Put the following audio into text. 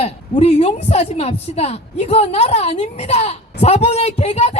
우리 용서하지 맙시다. 이거 나라 아닙니다. 자본의 개가.